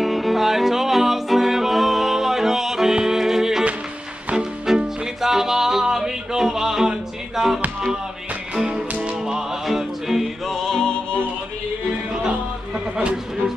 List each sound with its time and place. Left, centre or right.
0.0 s music: centre
10.4 s music: centre
12.1 s music: centre